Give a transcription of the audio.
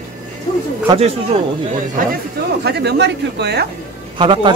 가재 수조 어디서? 가재 수조, 가재 몇 마리 키울 거예요? 바닷가.